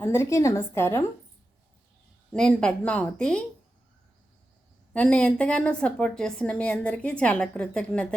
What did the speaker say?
అందరికీ నమస్కారం. నేను పద్మావతి. నన్ను ఎంతగానో సపోర్ట్ చేస్తున్న మీ అందరికీ చాలా కృతజ్ఞతలు.